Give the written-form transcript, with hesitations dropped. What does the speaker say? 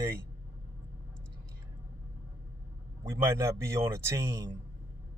We might not be on a team.